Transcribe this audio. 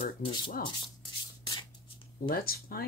Burton as well. Let's find.